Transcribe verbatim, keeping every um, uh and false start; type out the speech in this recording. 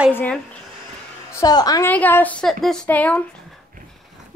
In. So I'm gonna go sit this down.